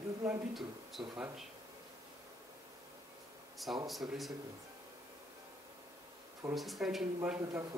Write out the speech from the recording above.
Liberul arbitru să o faci sau să vrei să cânti. Folosesc aici un limbaj metaforic.